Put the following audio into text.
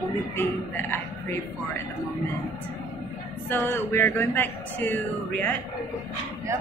Only thing that I pray for at the moment. So we are going back to Riyadh. Yep.